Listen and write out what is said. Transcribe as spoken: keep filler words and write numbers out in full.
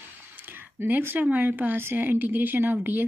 Next हमारे पास है integration of D.